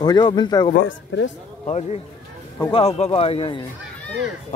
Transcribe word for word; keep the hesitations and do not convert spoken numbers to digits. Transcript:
हो जाओ मिलता है। Fresh fresh. हाँ जी, हमका हो बाबा आई हैं।